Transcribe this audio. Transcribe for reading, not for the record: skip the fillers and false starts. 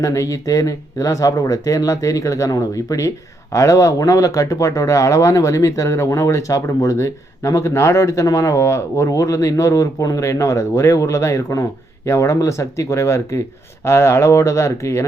நெய், தேன் இதெல்லாம் சாப்பிடக்கூடாது. தேன்லாம் தேனீக்களுக்கான உணவு. இப்படி அளவாக உணவில் கட்டுப்பாட்டோட அளவான வலிமை தருகிற உணவுகளை சாப்பிடும் பொழுது நமக்கு நாடோடித்தனமான ஒரு ஊர்லேருந்து இன்னொரு ஊருக்கு போகணுங்கிற எண்ணம் வராது. ஒரே ஊரில் தான் இருக்கணும், என் உடம்புல சக்தி குறைவாக இருக்குது, அளவோடு தான் இருக்குது.